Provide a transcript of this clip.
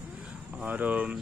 और।